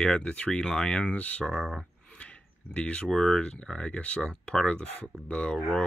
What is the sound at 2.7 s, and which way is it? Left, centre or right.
Speech, left.